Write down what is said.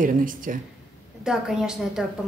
Уверенности. Да, конечно, это.